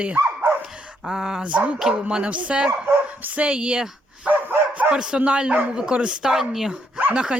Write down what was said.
Звуків у мене все є в персональному використанні на.